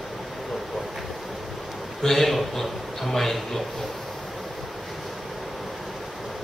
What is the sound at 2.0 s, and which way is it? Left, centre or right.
A man's voice, centre.